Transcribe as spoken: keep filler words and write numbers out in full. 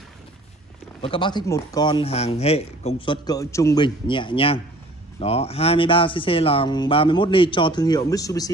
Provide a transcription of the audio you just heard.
Và các bác thích một con hàng hệ công suất cỡ trung bình nhẹ nhàng. Đó, hai mươi ba xê xê lòng ba mươi mốt ly cho thương hiệu Mitsubishi.